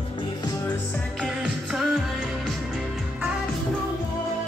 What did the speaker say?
Me for a second time. I don't know why.